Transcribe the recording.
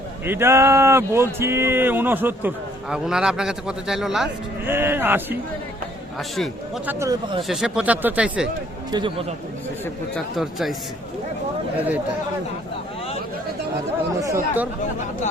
এটা বলছি 69। আর ওনারা আপনার কাছে কত চাইলো লাস্ট? 80। 80। শেষে 75 চাইছে। শেষে 75। শেষে 75 চাইছে। এই যে এটা। আর 69।